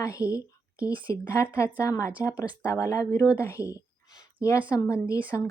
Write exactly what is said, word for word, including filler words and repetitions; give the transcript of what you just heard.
आहे की सिद्धार्थाचा माझ्या प्रस्तावाला विरोध आहे. यासंबंधी.